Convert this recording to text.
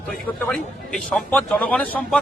তৈরি করতে পারি। এই সম্পদ জনগণের সম্পদ।